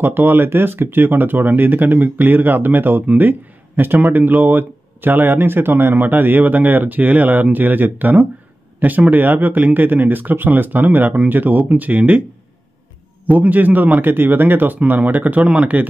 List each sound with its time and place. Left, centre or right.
0.0 s speech: right
13.3 s speech: right